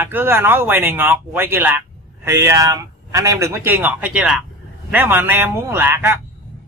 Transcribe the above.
Cứ nói quay này ngọt, quay kia lạc thì anh em đừng có chê ngọt hay chê lạc. Nếu mà anh em muốn lạc á.